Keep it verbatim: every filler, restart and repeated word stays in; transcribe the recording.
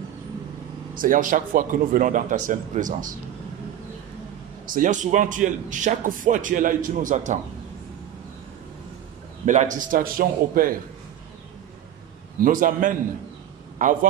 Seigneur, chaque fois que nous venons dans ta sainte présence, Seigneur, souvent tu es, chaque fois tu es là et tu nous attends. Mais la distraction opère, nous amène à avoir